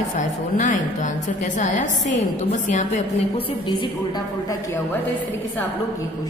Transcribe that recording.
5 4 9। तो आंसर कैसा आया? सेम। तो बस यहाँ पे अपने को सिर्फ डिजिट उल्टा पुल्टा किया हुआ है। तो इस तरीके से आप लोग ये।